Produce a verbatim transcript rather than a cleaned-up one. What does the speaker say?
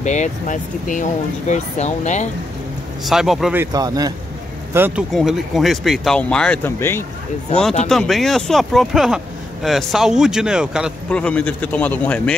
Abertos, mas que tenham diversão, né? Saibam aproveitar, né? Tanto com, com respeitar o mar também, Exatamente. Quanto também a sua própria é, saúde, né? O cara provavelmente deve ter tomado algum remédio.